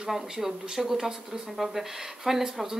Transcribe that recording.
Używam u siebie od dłuższego czasu, które są naprawdę fajne, sprawdzone.